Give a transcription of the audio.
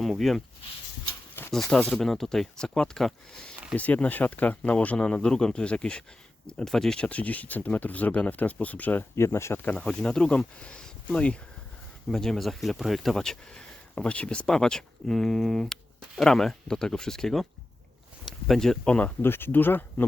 Mówiłem, została zrobiona tutaj zakładka. Jest jedna siatka nałożona na drugą, to jest jakieś 20-30 cm zrobione w ten sposób, że jedna siatka nachodzi na drugą. No i będziemy za chwilę projektować, a właściwie spawać ramę do tego wszystkiego. Będzie ona dość duża, no.